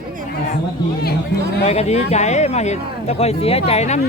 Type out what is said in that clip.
สวัสดีนะครับ ข่อยก็ดีใจมาเห็นแต่ข่อยเสียใจน้ำ